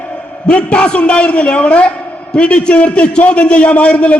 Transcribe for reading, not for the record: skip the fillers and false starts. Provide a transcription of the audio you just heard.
ബ്രിട്ടാസ് ഉണ്ടായിരുന്നില്ലേ അവിടെ? പിടിച്ചു നിർത്തി ചോദ്യം ചെയ്യാമായിരുന്നില്ലേ?